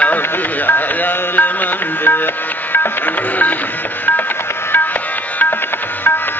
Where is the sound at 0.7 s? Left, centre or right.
Left.